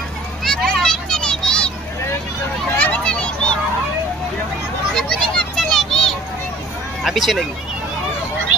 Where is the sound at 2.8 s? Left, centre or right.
Centre.